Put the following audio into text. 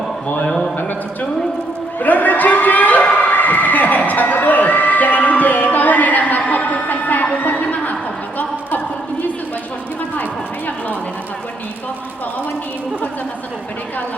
고마워요. รักนะจุ๊บจุ๊บ รักนะจุ๊บจุ๊บชัดแล้วด้วยยังไงน้องเจ ก็วันนี้นะคะขอบคุณแฟนๆทุกคนที่มาหาผมแล้วก็ขอบคุณพี่ๆสื่อมวลชนที่มาถ่ายผมให้อย่างหล่อเลยนะคะวันนี้ก็หวังว่าวันนี้ทุกคนจะมาสนุกไปด้วยกัน。